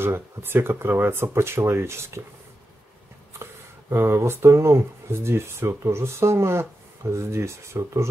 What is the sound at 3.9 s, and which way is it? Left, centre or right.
Speech, right.